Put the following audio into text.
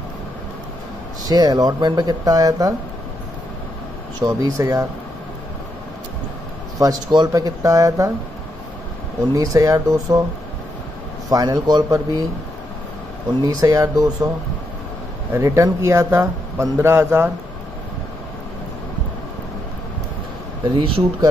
Share allotment पर कितना आया था? 24,000। फर्स्ट कॉल पर कितना आया था? 19,200। फाइनल कॉल पर भी 19,200। रिटर्न किया था 15,000। रीशूट कर।